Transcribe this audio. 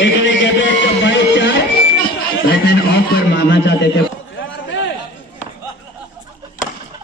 এখানে গ্যাপে একটা বাইক চায়, right hand of पर मारना चाहते थे।